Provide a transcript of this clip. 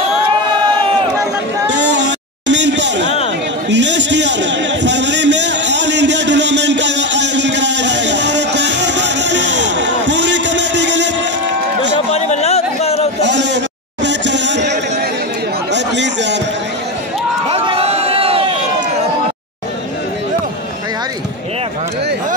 तो जमीन पर नेक्स्ट ईयर फरवरी में all India tournament का आयोजन कराया जाएगा। पूरी कमेटी के लिए भाई प्लीज यार।